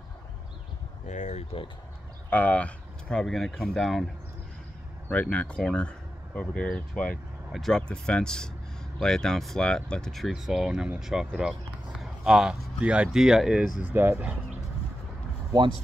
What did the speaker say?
Very big. It's probably gonna come down right in that corner over there. That's why I dropped the fence, lay it down flat, let the tree fall, and then we'll chop it up. The idea is that once